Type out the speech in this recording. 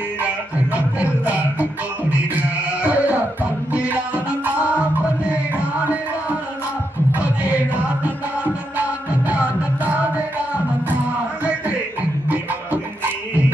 ராட்சசர்கள் தானும் ஓடினார். தன்னே நானண்ணா, தன்னே நானே நானண்ணா, தன்னே நானண்ணா, நானே நானண்ணா. நங்கை மோகினி.